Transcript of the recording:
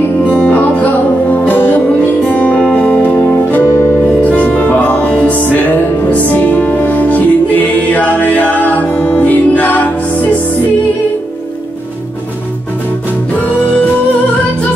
Encore endormi. Toujours croire que c'est possible, qu'il n'y a rien d'inaccessible. Tout.